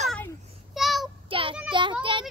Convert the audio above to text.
So, Da, da, da.